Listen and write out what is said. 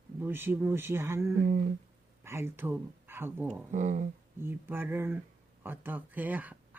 무시무시한 발톱하고 이빨은 어떻게